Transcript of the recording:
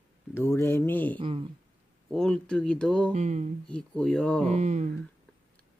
노래미, 꼴뚜기도 있고요.